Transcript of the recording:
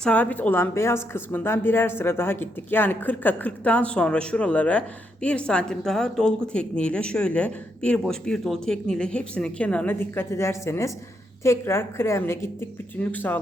Sabit olan beyaz kısmından birer sıra daha gittik. Yani 40'a 40'tan sonra şuralara 1 santim daha dolgu tekniğiyle şöyle bir boş bir dolu tekniğiyle hepsinin kenarına dikkat ederseniz tekrar kremle gittik, bütünlük sağladık.